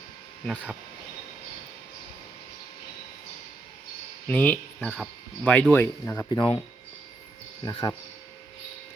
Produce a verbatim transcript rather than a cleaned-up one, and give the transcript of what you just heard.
นะครับ นี้นะครับไว้ด้วยนะครับพี่น้อง นะครับ